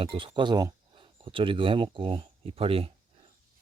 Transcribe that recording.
또 솎아서 겉절이도 해먹고 이파리.